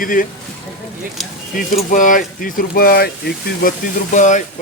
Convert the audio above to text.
किती? 30 रुपये, 30 रुपये, 31, 32 रुपये.